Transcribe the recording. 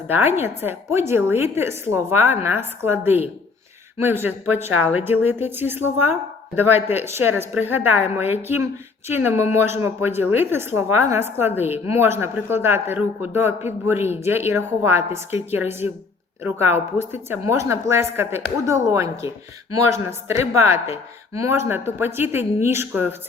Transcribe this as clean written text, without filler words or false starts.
Завдання – це поділити слова на склади. Ми вже почали ділити ці слова. Давайте ще раз пригадаємо, яким чином ми можемо поділити слова на склади. Можна прикладати руку до підборіддя і рахувати, скільки разів рука опуститься. Можна плескати у долоньки, можна стрибати, можна тупотіти ніжкою в